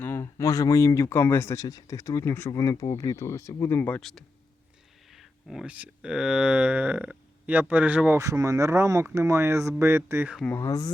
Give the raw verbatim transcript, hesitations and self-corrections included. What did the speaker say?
Ну, може, моїм дівкам вистачить тих трутнів, щоб вони пооблітувалися. Будемо бачити. Ось. Е- я переживав, що в мене рамок немає збитих, магазин.